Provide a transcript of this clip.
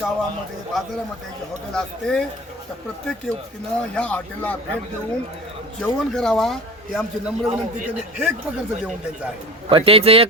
गावामध्ये बाजारामध्ये जे हॉटेल असते, तर प्रत्येक व्यक्तीनं ह्या हॉटेलला भेट देऊन जेवण करावा, ही आमची नम्र विनंती केली. एक प्रकारचं जेवण त्यांचं आहे. पण त्याचं एक.